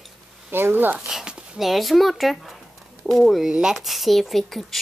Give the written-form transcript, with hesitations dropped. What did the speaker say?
And look, there's a motor. Oh, let's see if we could.